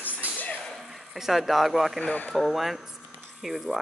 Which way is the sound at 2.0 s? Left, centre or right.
Left.